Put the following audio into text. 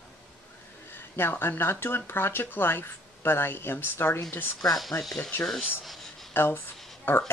Now, I'm not doing Project Life, but I am starting to scrap my pictures. Elf or